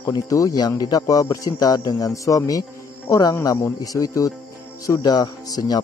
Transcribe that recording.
Pelakon itu yang didakwa bercinta dengan suami orang, namun isu itu sudah senyap.